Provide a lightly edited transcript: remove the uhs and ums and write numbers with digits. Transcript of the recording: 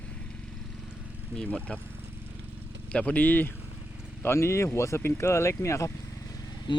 มีหมดครับ แต่พอดี ตอนนี้หัวสปริงเกอร์เล็กเนี่ยครับ